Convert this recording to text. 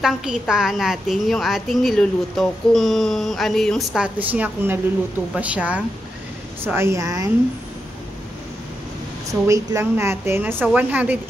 Kitang-kita natin yung ating niluluto, kung ano yung status niya, kung naluluto ba siya. So, ayan. So, wait lang natin. Nasa 100.